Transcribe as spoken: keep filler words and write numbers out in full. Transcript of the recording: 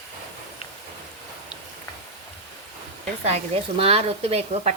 ಆಗಿದೆ, ಸುಮಾರು ಹೊತ್ತು ಬೇಕು. ಪಟ್.